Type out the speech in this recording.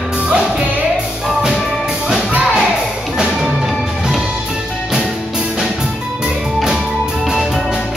Ok. Ok.